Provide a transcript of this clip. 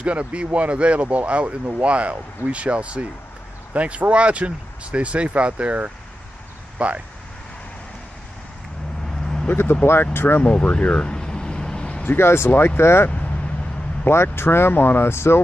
Going to be one available out in the wild. We shall see. Thanks for watching. Stay safe out there. Bye. Look at the black trim over here. Do you guys like that? Black trim on a silver.